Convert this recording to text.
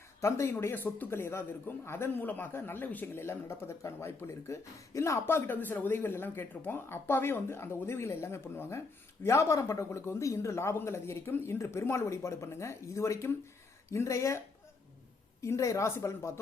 தந்தையினுடைய சொத்துக்கள் ஏதாவது இருக்கும், அதன் மூலமாக நல்ல விஷயங்கள் எல்லாம் நடப்பதற்கான வாய்ப்புகள் இருக்கு. இல்லை அப்பா கிட்ட வந்து சில உதவிகள் எல்லாம் கேட்டிருப்போம், அப்பாவே வந்து அந்த உதவிகள் எல்லாமே பண்ணுவாங்க. வியாபாரம் பண்றவங்களுக்கு வந்து இன்று லாபங்கள் அதிகரிக்கும். இன்று பெருமாள் வழிபாடு பண்ணுங்க. இதுவரைக்கும் இன்றைய ராசி பலன் பார்த்தோம்.